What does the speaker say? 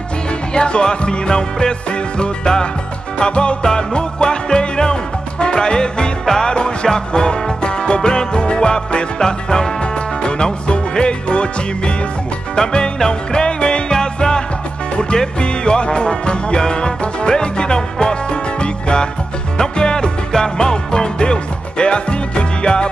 Só assim não preciso dar a volta no quarteirão pra evitar o Jacó cobrando a prestação. Eu não sou o rei do otimismo, também não creio em azar, porque pior do que ando, sei que não posso ficar. Não quero ficar mal com Deus, é assim que o diabo.